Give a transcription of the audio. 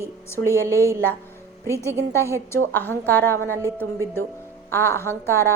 ಸುಳಿಯಲೇ ಇಲ್ಲ. ಪ್ರೀತಿಗಿಂತ ಹೆಚ್ಚು ಅಹಂಕಾರ ಅವನಲ್ಲಿ ತುಂಬಿದ್ದು. ಆ ಅಹಂಕಾರ.